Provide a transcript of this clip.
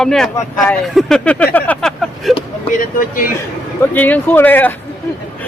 เนี่ย ว่าใคร มันมีแต่ตัวจริง ตัวจริงทั้งคู่เลยอ่ะ